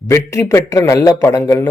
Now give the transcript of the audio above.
வெற்றி பெற்ற நல்ல படங்கள்னு.